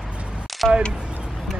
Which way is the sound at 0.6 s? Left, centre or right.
Centre.